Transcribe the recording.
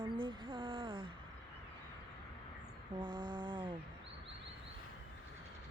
นี่ค่ะ ว้าว